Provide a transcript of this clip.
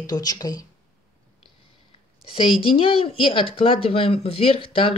Точкой. Соединяем и откладываем вверх также.